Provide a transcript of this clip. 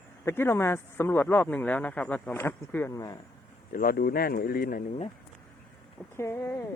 ตะกี้เรามาสำรวจรอบหนึ่งแล้วนะครับ เราตามเพื่อนมา เดี๋ยวเราดูหน้าหนูเอลีนหน่อยหนึ่งนะ โอเค